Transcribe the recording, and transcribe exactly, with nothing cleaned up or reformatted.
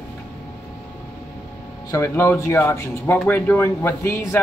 So it loads the options. What we're doing, what these are.